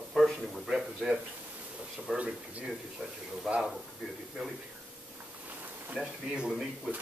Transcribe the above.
A person who would represent a suburban community such as a viable community of Millycare. And that's to be able to meet with